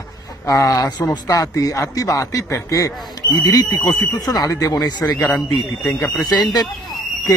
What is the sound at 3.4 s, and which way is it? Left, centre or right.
Speech, left.